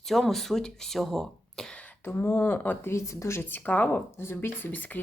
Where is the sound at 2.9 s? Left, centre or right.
Left.